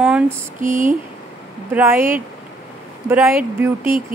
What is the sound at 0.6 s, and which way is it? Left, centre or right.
Speech, right.